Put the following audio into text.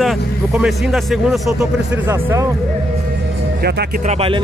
No comecinho da segunda soltou pressurização. Já tá aqui trabalhando.